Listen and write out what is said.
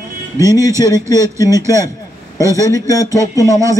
Dini içerikli etkinlikler, özellikle toplu namaz.